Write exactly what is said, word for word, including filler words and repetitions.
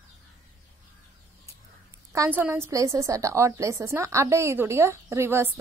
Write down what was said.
Consonance places at odd பிளேசஸ்னா அப்படியே இதோடைய reverse.